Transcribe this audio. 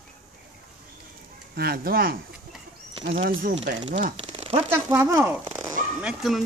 Ah, va. Ma sono bello, va. Porta qua, porta. Mettilo.